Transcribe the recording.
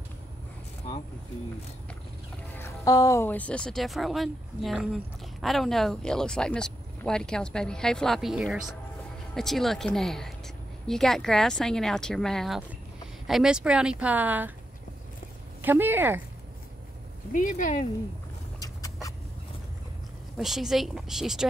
I'm confused. Oh, is this a different one? Yeah. I don't know. It looks like Miss Whitey Cow's baby. Hey, floppy ears. What you looking at? You got grass hanging out your mouth. Hey, Miss Brownie Pie. Come here. Come here, baby. Well, she's eating. She's drinking.